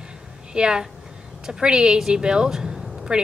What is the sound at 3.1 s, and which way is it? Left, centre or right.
Speech, right.